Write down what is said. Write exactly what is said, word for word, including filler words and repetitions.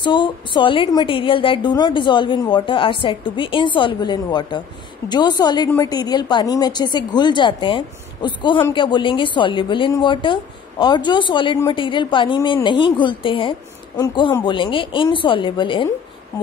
So solid material that do not dissolve in water are said to be insoluble in water. जो solid material पानी में अच्छे से घुल जाते हैं उसको हम क्या बोलेंगे, soluble in water, और जो सॉलिड मटेरियल पानी में नहीं घुलते हैं उनको हम बोलेंगे इनसॉल्युबल इन।